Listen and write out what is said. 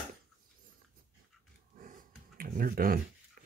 And they're done.